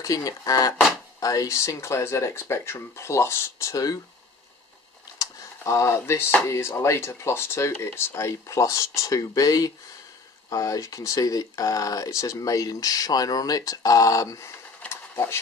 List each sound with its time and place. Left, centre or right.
0.0 s speech: left
5.2 s speech: left
14.9 s a sound: left